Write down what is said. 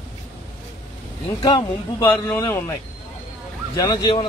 ఇంకా ముంపు బారిలోనే ఉన్నాయి. జనజీవన.